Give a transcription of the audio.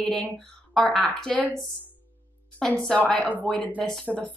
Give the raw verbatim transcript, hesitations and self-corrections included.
Are actives. And so I avoided this for the